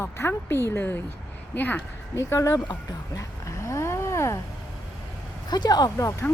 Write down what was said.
อกทั้งปีเลยนี่ค่ะ นี่ก็เริ่มออกดอกแล้ว เขาจะออกดอกทั้ง